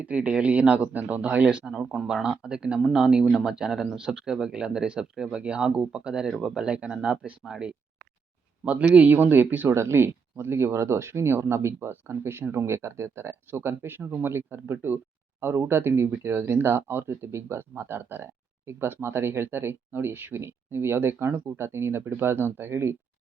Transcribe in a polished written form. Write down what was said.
3 ಡೇಯಲ್ಲಿ ಏನಾಗುತ್ತೆ ಅಂತ ಒಂದು ಹೈಲೈಟ್ಸ್ನ ನೋಡ್ಕೊಂಡು ಬರೋಣ. ಅದಕ್ಕಿಂತ ಮುನ್ನ ನೀವು ನಮ್ಮ ಚಾನಲನ್ನು ಸಬ್ಸ್ಕ್ರೈಬ್ ಆಗಿಲ್ಲ ಅಂದರೆ ಸಬ್ಸ್ಕ್ರೈಬ್ ಆಗಿ ಹಾಗೂ ಪಕ್ಕದಲ್ಲಿರುವ ಬೆಲ್ಲೈಕನನ್ನು ಪ್ರೆಸ್ ಮಾಡಿ. ಮೊದಲಿಗೆ ಈ ಒಂದು ಎಪಿಸೋಡಲ್ಲಿ ಮೊದಲಿಗೆ ಬರೋದು ಅಶ್ವಿನಿ ಅವ್ರನ್ನ big boss confession ರೂಮ್ಗೆ ಕರೆದಿರ್ತಾರೆ. ಸೊ ಕನ್ಫೆಷನ್ ರೂಮಲ್ಲಿ ಕರೆದ್ಬಿಟ್ಟು ಅವರು ಊಟ ತಿಂಡಿ ಬಿಟ್ಟಿರೋದ್ರಿಂದ ಅವ್ರ ಜೊತೆ ಬಿಗ್ ಬಾಸ್ ಮಾತಾಡ್ತಾರೆ. ಬಿಗ್ ಬಾಸ್ ಮಾತಾಡಿ ಹೇಳ್ತಾರೆ, ನೋಡಿ ಅಶ್ವಿನಿ, ನೀವು ಯಾವುದೇ ಕಾರಣಕ್ಕೂ ಊಟ ತಿಂಡಿನ ಬಿಡಬಾರ್ದು ಅಂತ ಹೇಳಿ.